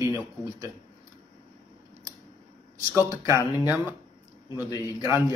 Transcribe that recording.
Linee occulte. Scott Cunningham, uno dei grandi